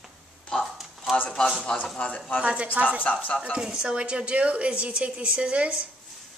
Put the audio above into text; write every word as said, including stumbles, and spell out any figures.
Pa- pause it, pause it, pause it, pause it, pause it. Stop, Pause it, pause it. stop, stop, stop. Okay, so what you'll do is you take these scissors.